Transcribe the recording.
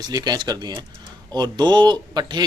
इसलिए कैच कर दिए हैं। और 2 पट्टे।